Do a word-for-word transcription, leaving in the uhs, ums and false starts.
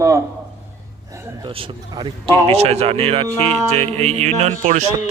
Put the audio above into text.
দর্শক, আরেকটি বিষয় জানিয়ে রাখি যে এই ইউনিয়ন পরিষদ।